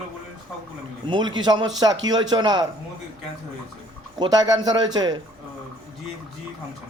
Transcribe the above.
বললেন সবগুলো মিলে। মূল কি সমস্যা, কি হয়েছে ওনার? ঘুমোতে ক্যান্সার হয়েছে। কোথায় ক্যান্সার হয়েছে? জি ফাংশন।